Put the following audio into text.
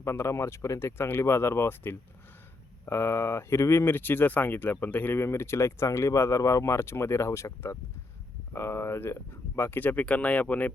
15 मार्चपर्यंत एक चांगली बाजारभाव असतील. हिरवी मिरची जर सांगितलं आपण, तर हिरवी मिरचीला एक चांगली बाजारभाव मार्चमध्ये राहू शकतात. बाकीच्या पिकांनाही आपण.